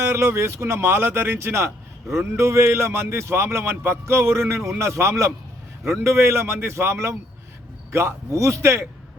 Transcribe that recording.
వేసుకున్న మాల ధరించిన 2000 మంది స్వాములం అని పక్క ఊరు ఉన్న స్వాములం 2000 మంది స్వాములం ఊస్తే.